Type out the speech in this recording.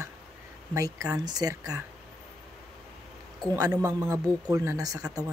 May cancer ka. Kung anumang mga bukol na nasa katawan.